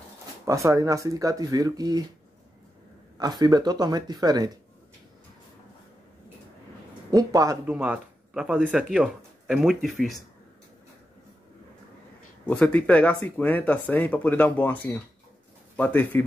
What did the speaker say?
Passarinho nascido em cativeiro que a fibra é totalmente diferente. Um pardo do mato, para fazer isso aqui, ó, é muito difícil. Você tem que pegar 50, 100 para poder dar um bom assim, ó, para ter fibra.